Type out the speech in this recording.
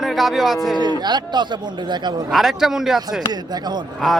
গাভিও আছে। আরেকটা আছে বন্ডি, দেখাবো। আরেকটা মুন্ডি আছে। জি, দেখাবো।